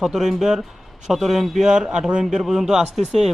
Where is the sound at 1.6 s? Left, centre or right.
Centre.